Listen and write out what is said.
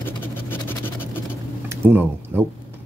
Uno. Nope.